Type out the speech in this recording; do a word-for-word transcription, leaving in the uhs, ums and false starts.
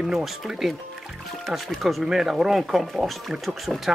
No splitting. That's because we made our own compost. We took some time.